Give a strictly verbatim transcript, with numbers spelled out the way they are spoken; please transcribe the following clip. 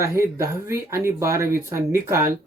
आहे दहावी आणि बारावीचा निकाल.